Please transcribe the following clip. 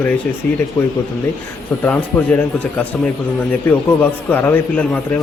Seat ఎక్కువ అయిపోతుంది. So transport చేయడానికి కొంచెం కష్టం అయిపోతుంది అని చెప్పి ఒక్కో బాక్స్కు 60 పిల్లలు మాత్రమే.